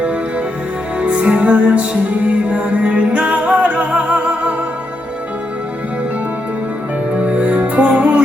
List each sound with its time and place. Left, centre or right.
0.0 s music: right
7.2 s music: right